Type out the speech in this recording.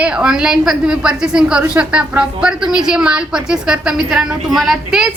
Online पण तुम्ही purchasing करू शकता. प्रॉपर तुम्ही जे माल परचेस करता मित्रांनो, तुम्हाला तेच.